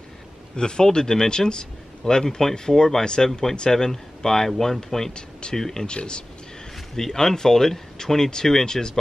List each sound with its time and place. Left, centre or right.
0.6 s speech: left
5.1 s speech: left
5.6 s speech: centre
5.9 s speech: left
7.0 s speech: centre